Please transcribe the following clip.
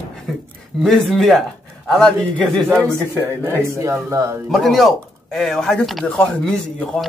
Messi miya? Alaa iga gasaysaa, ma gasay. Messi Allah. Marka niyow, waxaa jirta dee kooxda Messi iyo kooxda.